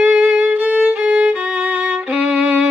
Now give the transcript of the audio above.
(no speech)